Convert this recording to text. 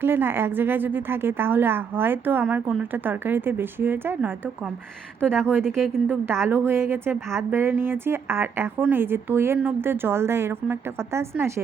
না এক জায়গায় যদি থাকে তাহলে হয়তো আমার কোনোটা তরকারিতে বেশি হয়ে যায়, নয়তো কম। তো দেখো এদিকে কিন্তু ডালও হয়ে গেছে, ভাত বেড়ে নিয়েছি। আর এখন এই যে তৈয়ের মধ্যে জল দেয় এরকম একটা কথা আছে না, সে।